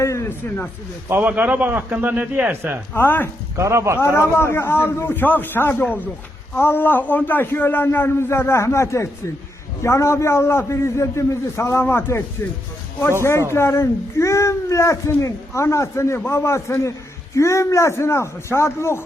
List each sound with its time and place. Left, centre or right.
0.0 s a sound: left
0.3 s a man's voice: left
1.2 s a man's voice: centre
2.9 s a man's voice: left
3.5 s a man's voice: right
4.0 s a man's voice: left
13.5 s a child's voice: left
16.1 s a man's voice: left
16.4 s a child's voice: left